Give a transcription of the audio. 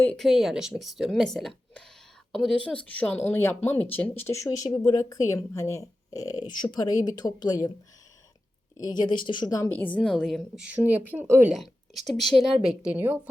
Köye yerleşmek istiyorum mesela. Ama diyorsunuz ki şu an onu yapmam için işte şu işi bir bırakayım, hani şu parayı bir toplayayım ya da işte şuradan bir izin alayım, şunu yapayım öyle. İşte bir şeyler bekleniyor.